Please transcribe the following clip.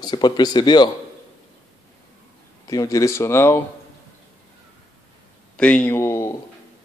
Você pode perceber, ó, tem o direcional, tem o